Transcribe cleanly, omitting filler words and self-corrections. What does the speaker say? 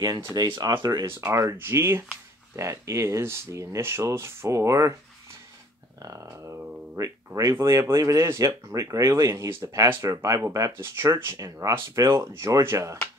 Again, today's author is RG. That is the initials for Rick Gravely, I believe it is. Yep, Rick Gravely, and he's the pastor of Bible Baptist Church in Rossville, Georgia.